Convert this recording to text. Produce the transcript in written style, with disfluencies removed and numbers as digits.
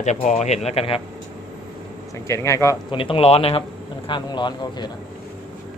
จะพอเห็นแล้วกันครับ สังเกตง่ายก็ตัวนี้ต้องร้อนนะครับด้านข้างต้องร้อนก็โอเคนะ